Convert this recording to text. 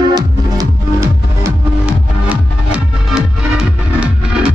(no speech)